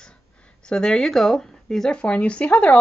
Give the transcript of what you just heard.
So there you go. These are four, and you see how they're all